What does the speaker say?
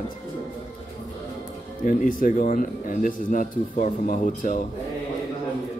In East Saigon, and this is not too far from my hotel.